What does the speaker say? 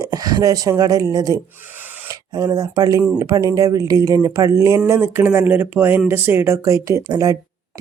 Ration കട ഉള്ളത്. അങ്ങനെ പള്ളീന്റെ ബിൽഡിങ്ങിൽ തന്നെ പള്ളി തന്നെ നിൽക്കണ നല്ലൊരു പുഴന്റെ സൈഡൊക്കെ ആയിട്ട് നല്ല.